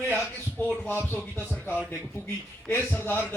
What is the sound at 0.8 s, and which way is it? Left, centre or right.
Speech, left.